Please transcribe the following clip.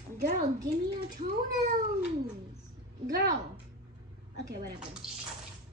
Girl, give me your toenails. Girl. Okay, whatever.